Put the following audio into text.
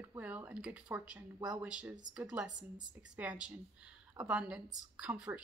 Goodwill and good fortune, well wishes, good lessons, expansion, abundance, comfort.